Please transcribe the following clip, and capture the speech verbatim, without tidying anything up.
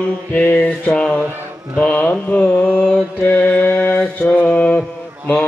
পিসা বাবুতেসু।